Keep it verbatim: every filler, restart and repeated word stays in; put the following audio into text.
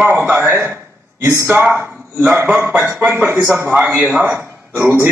होता है, इसका लगभग पचपन प्रतिशत भाग यह रुधिर।